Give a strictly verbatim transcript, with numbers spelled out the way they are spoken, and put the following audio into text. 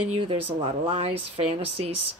You. There's a lot of lies, fantasies.